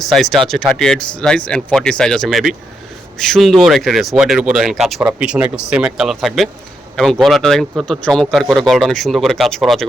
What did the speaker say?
সাইজটা আছে 38 size and 40 size আছে মেবি। সুন্দর একটা ড্রেস, হোয়াইটের উপর দেখেন কাজ করা, পিছনে একটু সেম এক কালার থাকবে এবং গলাটা দেখেন কত চমৎকার করে গলাটা অনেক সুন্দর করে কাজ করা আছে।